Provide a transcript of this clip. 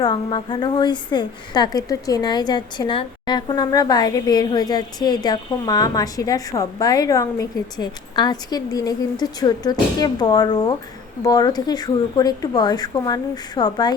রং মাখানো হয়েছে, তাকে তো চেনাই যাচ্ছে না। এখন আমরা বাইরে বের হয়ে যাচ্ছি। এই দেখো মা মাসিরা সবাই রং মেখেছে। আজকের দিনে কিন্তু ছোট থেকে বড়, বড় থেকে শুরু করে একটু বয়স্ক মানুষ সবাই।